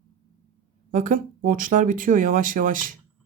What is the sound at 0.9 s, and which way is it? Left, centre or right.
Speech, right.